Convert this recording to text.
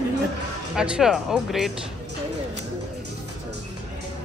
अच्छा, ओ ग्रेट।